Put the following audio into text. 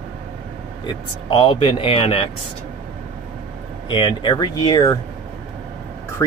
It's all been annexed. And every year,